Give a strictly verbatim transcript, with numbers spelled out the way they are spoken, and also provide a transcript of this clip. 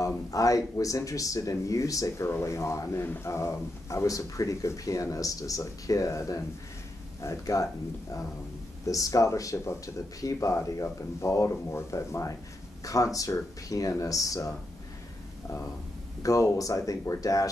Um, I was interested in music early on, and um, I was a pretty good pianist as a kid, and I'd gotten um, the scholarship up to the Peabody up in Baltimore, but my concert pianist uh, uh, goals, I think, were dashed.